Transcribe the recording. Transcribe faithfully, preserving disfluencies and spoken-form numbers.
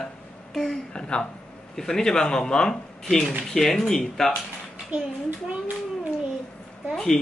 的。很好。Tiffany coba ngomong 挺便宜的。挺便宜的。挺。